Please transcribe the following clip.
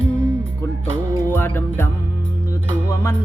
คนตัวดำดำเนื้อตัวมัน